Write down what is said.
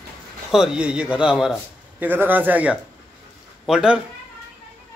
और ये गधा हमारा, ये गधा कहाँ से आ गया वॉल्टर?